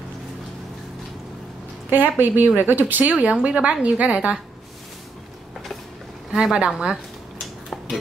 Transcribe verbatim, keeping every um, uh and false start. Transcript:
Cái Happy Meal này có chút xíu vậy, không biết nó bán nhiêu cái này ta? Hai ba đồng hả?